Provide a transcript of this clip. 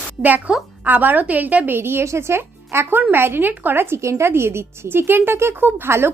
দেখো আবারও তেলটা বেরিয়ে এসেছে। এখন ম্যারিনেট করা চিকেনটা দিয়ে দিচ্ছি। চিকেনটাকে খুব ভালো